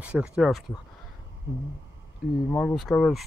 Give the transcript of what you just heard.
Всех тяжких. И могу сказать,